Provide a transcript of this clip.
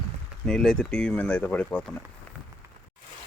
నీళ్ళు అయితే టీవీ మీద అయితే పడిపోతున్నాయి.